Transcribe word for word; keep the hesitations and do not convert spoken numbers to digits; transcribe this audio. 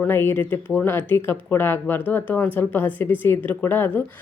ಈ ರೀತಿ ಪೂರ್ಣ ಅತಿ ಕಪ್ಪು ಕೂಡ ಆಗಬಾರ್ದು, ಅಥವಾ ಒಂದು ಸ್ವಲ್ಪ ಹಸಿ ಬಿಸಿ ಇದ್ದರೂ ಕೂಡ ಅದು.